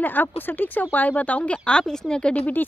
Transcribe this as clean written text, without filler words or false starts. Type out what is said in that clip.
आपको सटीक से उपाय बताऊंगी, आप इस नेगेटिविटी।